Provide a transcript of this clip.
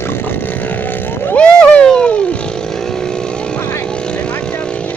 Woohoo!